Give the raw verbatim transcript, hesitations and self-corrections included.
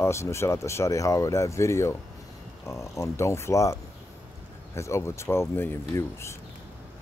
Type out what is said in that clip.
Arsenal, shout out to Shotty Horroh. That video uh, on Don't Flop has over twelve million views.